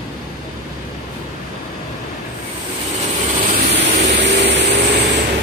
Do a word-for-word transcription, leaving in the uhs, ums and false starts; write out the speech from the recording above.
(no speech)